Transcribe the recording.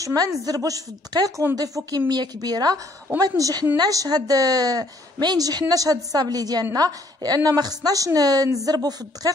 ما نزربوش في الدقيق ونضيفوا كمية كبيرة وما تنجحناش ما ينجحناش هاد الصابلي ديالنا، لأن ما خصناش نزربوا في الدقيق.